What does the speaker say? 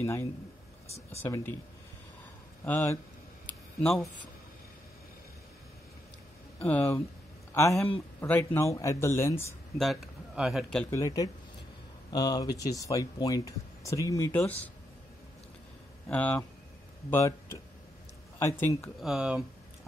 970. Now I am right now at the length that I had calculated, which is 5.3 meters, but I think